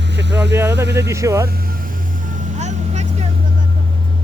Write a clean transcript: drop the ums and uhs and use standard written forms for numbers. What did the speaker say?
Kral bir arada bir de dişi var. Abi bu kaç kangallar?